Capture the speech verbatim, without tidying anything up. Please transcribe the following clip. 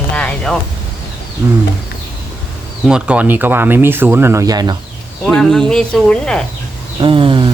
ง่ายดอก อืม งวดก่อนนี่ก็ว่าไม่มีศูนย์น่ะเนาะยายเนาะ ว่ามันมีศูนย์แหละ เออ